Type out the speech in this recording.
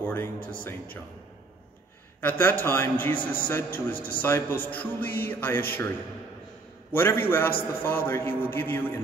According to St. John. At that time, Jesus said to his disciples, "Truly I assure you, whatever you ask the Father, he will give you in